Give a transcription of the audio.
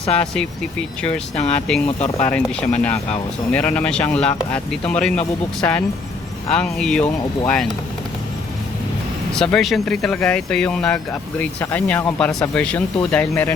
Sa safety features ng ating motor para hindi siya manakaw. So meron naman siyang lock at dito mo rin mabubuksan ang iyong upuan. Sa version 3 talaga ito yung nag-upgrade sa kanya kumpara sa version 2 dahil meron